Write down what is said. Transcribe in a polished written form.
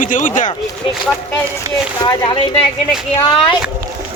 ওই দেখ। পিকনিক করতে এসেছি, সবাই জানিস না এখানে কি হয়।